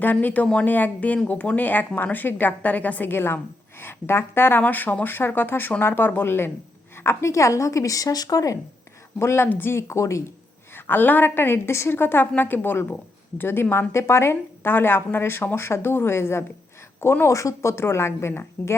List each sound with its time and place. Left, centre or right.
0.0 s a woman's voice: left
9.1 s a woman's voice: left
10.8 s a woman's voice: left